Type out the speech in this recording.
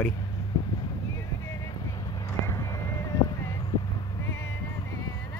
You didn't think you could do it. Na, na, na, na.